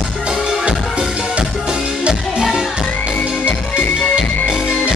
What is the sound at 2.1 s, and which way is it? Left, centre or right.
Music, centre.